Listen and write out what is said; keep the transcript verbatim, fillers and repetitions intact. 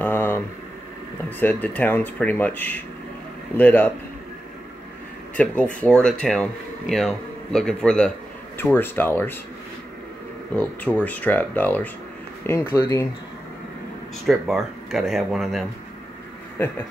Um, like I said, the town's pretty much lit up. Typical Florida town, you know, looking for the tourist dollars, little tourist trap dollars, including strip bar. Gotta have one of them.